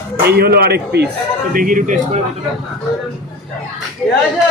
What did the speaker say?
এই হলো আরেক পিস। তো দেখি একটু টেস্ট করে কতটা।